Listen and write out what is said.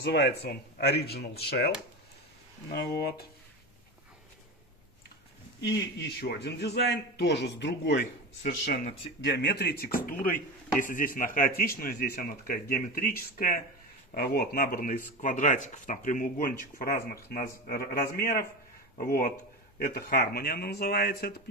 Называется он Original Shell. Вот. И еще один дизайн, тоже с другой совершенно геометрией, текстурой. Если здесь она хаотичная, здесь она такая геометрическая. Вот, набрана из квадратиков, там, прямоугольничков разных размеров. Вот. Это Harmony она называется, эта.